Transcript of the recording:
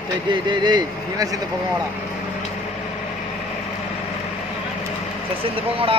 டேய் டேய் டேய் டேய், நீ இந்த பக்கம் வாடா. சசி இந்த பக்கம் வாடா.